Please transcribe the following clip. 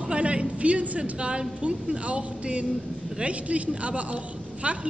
Weil er in vielen zentralen Punkten auch den rechtlichen, aber auch fachlichen